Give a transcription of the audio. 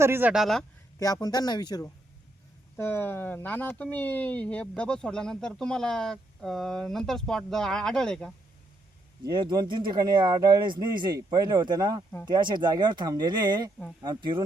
Result आला ते आपण त्यांना विचारू. तर नाना, तुम्ही हे डबल सोडल्यानंतर तुम्हाला नंतर स्पॉट आढळले का? हे दोन तीन ठिकाणी आढळलेच नाही. पहिले होते ना, ते असे जागेवर थांबलेले आणि फिरून.